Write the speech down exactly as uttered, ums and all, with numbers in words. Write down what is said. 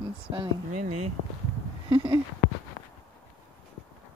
That's funny. Minnie.